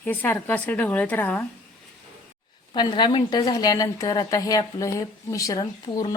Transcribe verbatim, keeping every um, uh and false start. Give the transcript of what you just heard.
हे सारखं असं ढवळत राहावा. पंधरा मिनटं झाल्यानंतर आता हे आपलं हे मिश्रण पूर्ण.